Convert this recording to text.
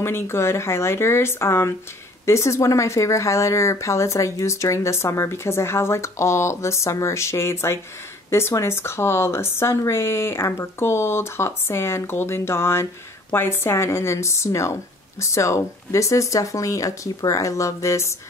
Many good highlighters. This is one of my favorite highlighter palettes that I use during the summer because it has like all the summer shades. Like this one is called Sunray, Amber Gold, Hot Sand, Golden Dawn, White Sand, and then Snow. So this is definitely a keeper. I love this.